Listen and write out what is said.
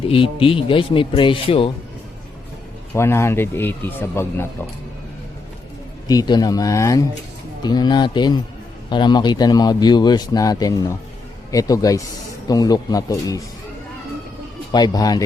80 guys, may presyo. 180 sa bag na to. Dito naman, tingnan natin para makita ng mga viewers natin, no. Ito guys, itong look na to is 500.